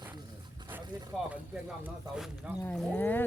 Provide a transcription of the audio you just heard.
เอาเพชรข้อกันเพียงลำเนาะเสาหนึ่งเนาะ ได้แล้ว